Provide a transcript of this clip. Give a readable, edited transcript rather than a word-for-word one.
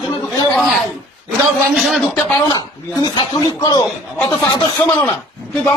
Without পারমিশনে ঢুকতে পারো না। তুমি ছাত্রলীগ করো, অথচ আদর্শ মানো না। তুমি।